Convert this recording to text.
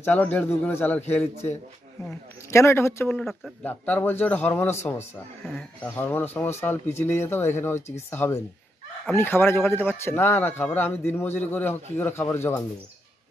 চালও 1.5-2 কিলো চালের খেয়ে নিচ্ছে। কেন এটা হচ্ছে বললো ডাক্তার? ডাক্তার বলছে ওটা হরমোনের সমস্যা। তা হরমোনের সমস্যা হলে পিছিয়ে যেতে হবে, এখানে ওই চিকিৎসা হবে না। আপনি খাবারে জোগাড় দিতে পারছেন? না না, খাবার আমি দিন মজুরি করে কী করে খাবার যোগান দেবো?